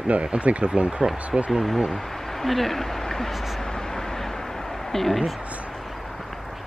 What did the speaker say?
No, I'm thinking of Long Cross. Where's Longmoor? I don't know, Chris. Anyways. Yes.